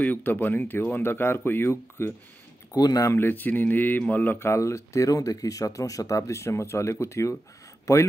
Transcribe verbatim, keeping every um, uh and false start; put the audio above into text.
युग त भनिन्थ्यो। अन्धकारको युगको नामले चिनिने मल्लकाल तेह्रौंदेखि सत्रौं शताब्दीसम्म चलेको थियो। पहिलो।